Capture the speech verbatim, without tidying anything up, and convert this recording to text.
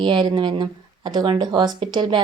യായിരുന്നുവെന്നും അതുകൊണ്ട് ഹോസ്പിറ്റൽ.